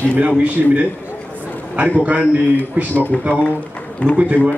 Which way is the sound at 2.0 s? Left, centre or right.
Right.